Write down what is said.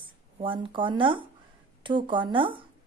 One corner, two corner,